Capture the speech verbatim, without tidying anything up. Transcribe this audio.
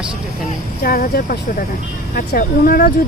টাকা। চার হাজার পাঁচশো টাকা। আচ্ছা, ওনারা যদি।